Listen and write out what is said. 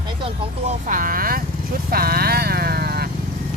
ในส่วนของตัวฝา ชุดฝา